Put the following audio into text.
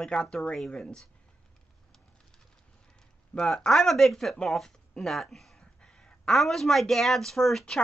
We got the Ravens. But I'm a big football nut. I was my dad's first